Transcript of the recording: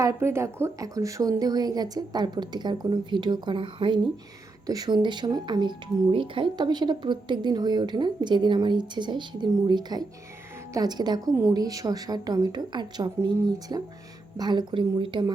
তারপরে দেখো এখন সন্ধে হয়ে গেছে, তারপর থেকে আর কোনো ভিডিও করা হয়নি। তো সন্ধ্যের সময় আমি একটু মুড়ি খাই, তবে সেটা প্রত্যেক দিন হয়ে ওঠে না, যেদিন আমার ইচ্ছে যায় সেদিন মুড়ি খাই। তো আজকে দেখো মুড়ি, শসা, টমেটো আর চপ নিয়ে নিয়েছিলাম। ভালো করে মুড়িটা।